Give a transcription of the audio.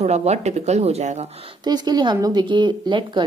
थोड़ा बहुत टिपिकल हो जाएगा। तो इसके लिए हम लोग देखिए लेट कर।